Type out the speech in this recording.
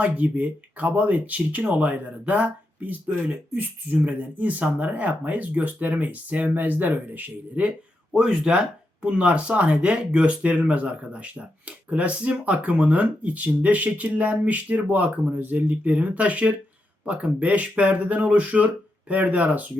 Gibi kaba ve çirkin olayları da biz böyle üst zümreden insanlara ne yapmayız? Göstermeyiz. Sevmezler öyle şeyleri. O yüzden bunlar sahnede gösterilmez arkadaşlar. Klasizm akımının içinde şekillenmiştir. Bu akımın özelliklerini taşır. Bakın 5 perdeden oluşur. Perde arası.